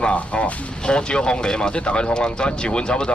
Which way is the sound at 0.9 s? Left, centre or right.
Left.